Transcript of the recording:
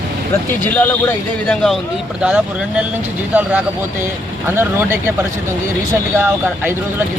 ప్రతి జిల్లాలో కూడా ఇదే విధంగా ఉంది. ఇప్పుడు దాదాపు 2 నెలల నుంచి జీతాలు రాకపోతే అందరూ రోడ్డు ఎక్కే పరిస్థితి ఉంది. రీసెంట్గా ఒక 5 రోజుల కింద.